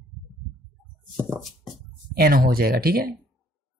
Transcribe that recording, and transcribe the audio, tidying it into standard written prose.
NO हो जाएगा, ठीक है।